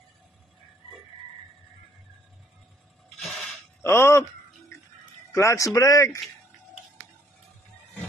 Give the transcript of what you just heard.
Oh, clutch brake.